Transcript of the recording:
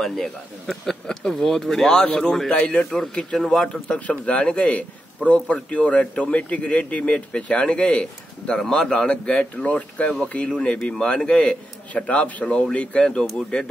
मानेगा। बहुत बढ़िया। वॉशरूम, टॉयलेट और किचन वाटर तक सब जान गए। प्रॉपर्टी और ऑटोमेटिक रेडीमेड पहचान गए। धर्मा धानक गेट लोस्ट के वकीलों ने भी मान गए। स्टाफ स्लोवली कह दो बूढ़े।